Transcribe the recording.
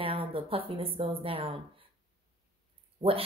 Down, the puffiness goes down. What